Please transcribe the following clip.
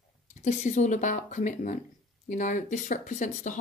This is all about commitment. You know, this represents the